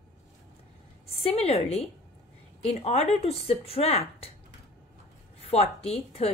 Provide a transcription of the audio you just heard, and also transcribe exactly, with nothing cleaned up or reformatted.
Similarly, in order to subtract forty, thirty,